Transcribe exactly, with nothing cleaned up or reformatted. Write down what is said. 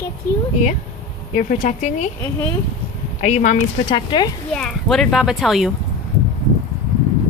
Get you? Yeah? You're protecting me? Mm-hmm. Are you mommy's protector? Yeah. What did Baba tell you?